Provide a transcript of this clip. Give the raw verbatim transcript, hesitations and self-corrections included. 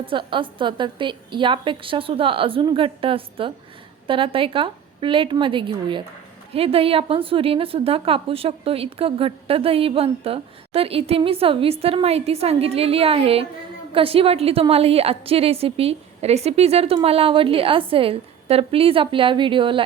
असतं तर ते यापेक्षासुद्धा अजून घट्ट असतं. तर आता एका प्लेटमध्ये घेऊयात. हे दही आपण सुरीनं सुद्धा कापू शकतो, इतकं घट्ट दही बनतं. तर इथे मी सविस्तर माहिती सांगितलेली आहे. कशी वाटली तुम्हाला ही आजची रेसिपी? रेसिपी जर तुम्हाला आवडली असेल तर प्लीज आपल्या व्हिडिओला.